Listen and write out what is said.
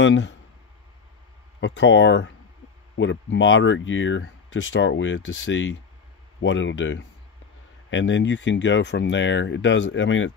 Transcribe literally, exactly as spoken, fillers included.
A car with a moderate gear to start with to see what it'll do. And then you can go from there. It does, I mean, it,